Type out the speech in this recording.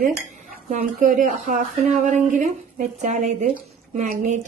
നമുക്കൊരു half an അവറെങ്കിലും വെച്ചാലേ ഇത് മാഗ്നേറ്റ്.